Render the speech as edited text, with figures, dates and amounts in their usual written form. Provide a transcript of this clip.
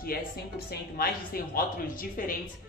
Que é 100%, mais de 100 rótulos diferentes.